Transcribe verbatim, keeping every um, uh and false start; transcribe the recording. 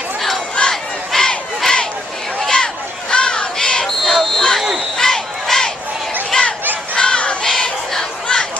Number one. Hey, hey, here we go. Thomas number one. Hey, hey, here we go. Thomas number one.